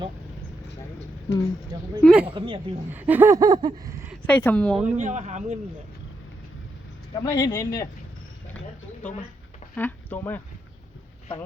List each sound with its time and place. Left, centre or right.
2.0 s speech: centre
2.2 s a woman's voice: right
2.9 s a sound: centre
4.3 s speech: centre
4.9 s speech: right
7.2 s speech: centre
9.7 s speech: centre